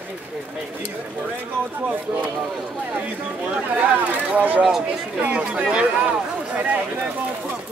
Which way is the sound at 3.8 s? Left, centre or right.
Right.